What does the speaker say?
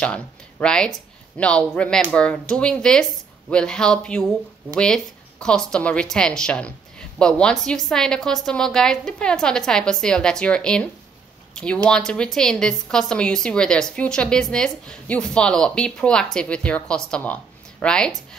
Right? Now, remember, doing this will help you with customer retention. But once you've signed a customer, guys, depends on the type of sale that you're in. You want to retain this customer. You see where there's future business, you follow up. Be proactive with your customer, right?